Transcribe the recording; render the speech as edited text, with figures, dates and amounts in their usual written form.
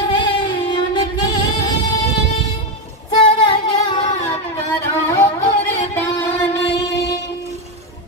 हैं उनकी, जरा याद करो कुर्बानी।